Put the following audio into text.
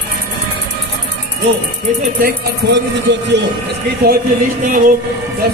So, bitte denkt an folgende Situation. Es geht heute nicht darum, dass